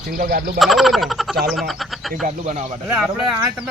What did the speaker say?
Single ગાડલું બનાવવું હોય ને ચાલુમાં, એ ગાડલું બનાવવા માટે. એટલે આપણે આ તમે.